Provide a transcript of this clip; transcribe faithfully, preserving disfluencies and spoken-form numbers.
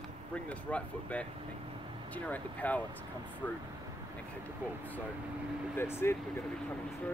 Bring this right foot back and generate the power to come through and kick the ball. So with that said, we're gonna be coming through.